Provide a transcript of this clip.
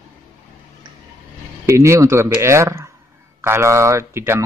Ini untuk MBR, kalau tidak.